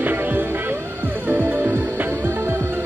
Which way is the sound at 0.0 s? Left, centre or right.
Right.